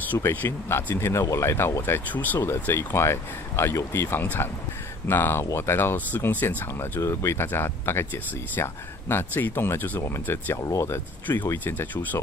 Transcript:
苏培勋。那今天呢，我来到我在出售的这一块有地房产。那我来到施工现场呢，就是为大家大概解释一下。那这一栋呢，就是我们这角落的最后一间在出售。